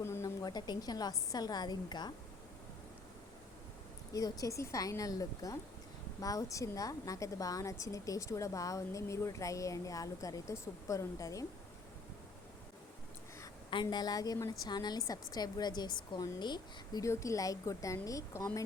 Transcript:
ఉన్నాం కాబట్టి టెన్షన్లో అస్సలు రాదు. ఇంకా ఇది వచ్చేసి ఫైనల్ లుక్. బాగా వచ్చిందా? నాకైతే బాగా నచ్చింది, టేస్ట్ కూడా బాగుంది. మీరు కూడా ట్రై చేయండి, ఆలు కర్రీతో సూపర్ ఉంటుంది. అండ్ అలాగే మన ఛానల్ని సబ్స్క్రైబ్ కూడా చేసుకోండి, వీడియోకి లైక్ కొట్టండి, కామెంట్.